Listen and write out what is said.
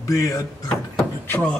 Bed or the trunk.